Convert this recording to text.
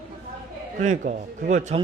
그러니까 그거.